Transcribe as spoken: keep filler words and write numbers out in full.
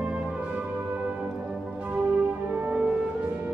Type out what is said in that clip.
(no speech)